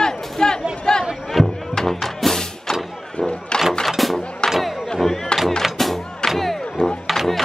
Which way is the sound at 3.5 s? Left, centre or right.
Left.